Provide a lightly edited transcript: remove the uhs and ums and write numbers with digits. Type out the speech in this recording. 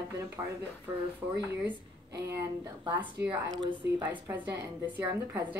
I've been a part of it for 4 years, and last year I was the vice president, and this year I'm the president.